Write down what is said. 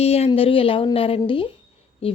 అందరూ ఎలా ఉన్నారండి? ఈ